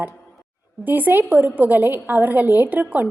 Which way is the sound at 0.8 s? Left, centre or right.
Right.